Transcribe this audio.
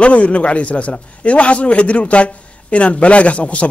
Laba yiri nabiga alayhi salatu salam. Idan waxaas dhan waxay daliil u tahay inaan balaagaas aan ku.